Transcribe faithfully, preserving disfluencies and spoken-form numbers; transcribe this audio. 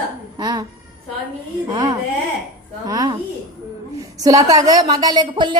ಹಾ. ಸ್ವಾಮಿ. ಹಾ. ಹಾ, ಸುಲತಾಗ ಮಗಲೆಗ್ ಪೊಲ್ಲೆ.